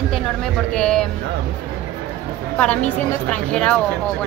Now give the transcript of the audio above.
Enorme porque para mí siendo extranjera o bueno,